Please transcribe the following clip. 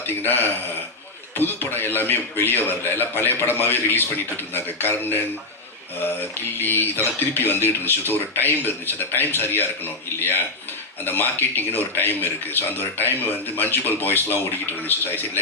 பார்த்தீங்கன்னா புது படம் எல்லாமே வெளியே வரல, எல்லாம் பழைய படமாகவே ரிலீஸ் பண்ணிட்டு இருந்தாங்க. கர்ணன், கில்லி இதெல்லாம் திருப்பி வந்துகிட்டு இருந்துச்சு. ஸோ ஒரு டைம் இருந்துச்சு, அந்த டைம் சரியாக இருக்கணும் இல்லையா? அந்த மார்க்கெட்டிங்னு ஒரு டைம் இருக்குது. ஸோ அந்த ஒரு டைம் வந்து மஞ்சுமல் பாய்ஸ்லாம் ஓடிக்கிட்டு இருந்துச்சு. So I said.